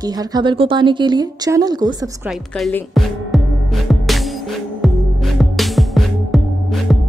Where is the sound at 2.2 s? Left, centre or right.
Centre.